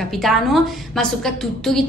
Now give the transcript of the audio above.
Capitano, ma soprattutto.